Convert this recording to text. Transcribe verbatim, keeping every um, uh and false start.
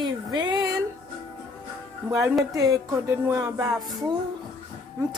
Even. M pral mete kodenn mwen anba fou. M.